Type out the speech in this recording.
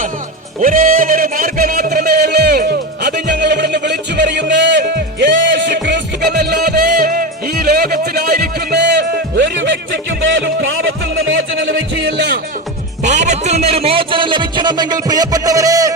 ഒരേ ഒരു മാർഗം മാത്രമേ ഉള്ളൂ. അത് ഞങ്ങൾ ഇവിടുന്ന് വിളിച്ചു പറയുന്നു, യേശു ക്രിസ്തുവല്ലാതെ ഈ ലോകത്തിലായിരിക്കുന്ന ഒരു വ്യക്തിക്കും പോലും പാപത്തിൽ നിന്ന് മോചനം ലഭിക്കുകയില്ല. പാപത്തിൽ നിന്നൊരു മോചനം ലഭിക്കണമെങ്കിൽ പ്രിയപ്പെട്ടവരെ,